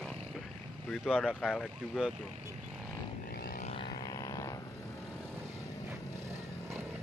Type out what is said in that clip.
Tuh itu ada KLX juga tuh.